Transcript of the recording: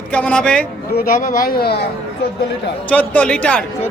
কেমন হবে? দুধ হবে ভাই 14 লিটার। 14 লিটার।